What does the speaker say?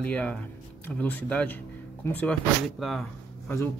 Ali a velocidade. Como você vai fazer para fazer o